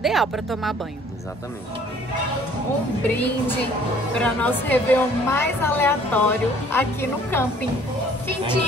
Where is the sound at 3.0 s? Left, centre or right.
Centre.